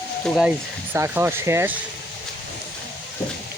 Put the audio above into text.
তো গাইজ, চা খাওয়া শেষ।